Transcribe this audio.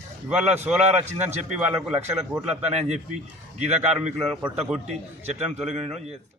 ఇవాళ సోలార్ వచ్చిందని చెప్పి వాళ్ళకు లక్షల కోట్లు వస్తాయని చెప్పి గీత కార్మికులను పొట్టకొట్టి చెట్లను తొలగించడం చేస్తారు.